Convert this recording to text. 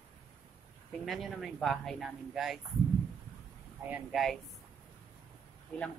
Tingnan nyo naman yung bahay namin, guys. Ayan, guys. Ilang